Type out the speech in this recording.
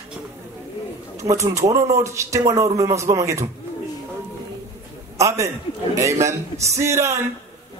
Tumwe tunhu twaunoona kuti chitengwa navarume masupermarket umu. Amen. Amen. Siyirani.